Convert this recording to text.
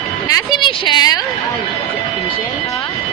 Na si Michelle? Ay, si Michelle? Ah?